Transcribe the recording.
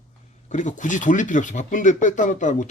그러니까 굳이 돌릴 필요 없어. 바쁜데 뺐다 넣었다 못.